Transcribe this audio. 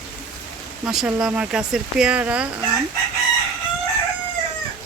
মাশাআল্লাহ, আমার গাছের পেয়ারা আম।